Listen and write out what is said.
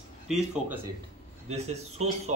Please focus it. This is so soft.